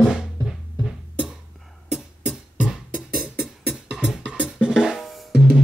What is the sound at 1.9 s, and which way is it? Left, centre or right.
Music, centre.